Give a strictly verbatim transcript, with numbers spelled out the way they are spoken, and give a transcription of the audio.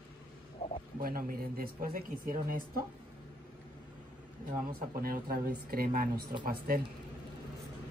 Bueno, miren, después de que hicieron esto, le vamos a poner otra vez crema a nuestro pastel.